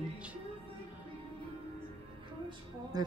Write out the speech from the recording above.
The